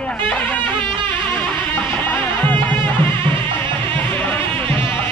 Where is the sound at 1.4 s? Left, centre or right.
Left.